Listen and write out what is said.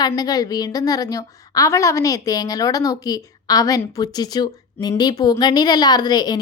കണ്ണുകൾ വീണ്ടും നിറഞ്ഞു. അവൾ അവനെ തേങ്ങലോടെ നോക്കി. അവൻ പുച്ഛിച്ചു. നിന്റെ ഈ പൂങ്കണ്ണീരല്ല ആർദ്രേ.